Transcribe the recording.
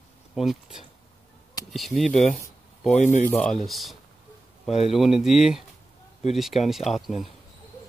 Und ich liebe Bäume über alles, weil ohne die würde ich gar nicht atmen.